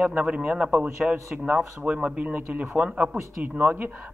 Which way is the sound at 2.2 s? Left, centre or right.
Right.